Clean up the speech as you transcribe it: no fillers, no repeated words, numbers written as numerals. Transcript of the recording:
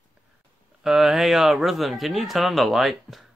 Hey, Rhythm, can you turn on the light?